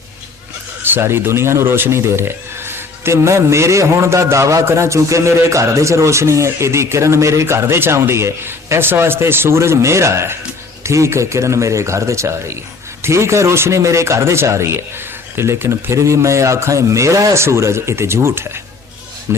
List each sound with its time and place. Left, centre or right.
0.8 s speech: right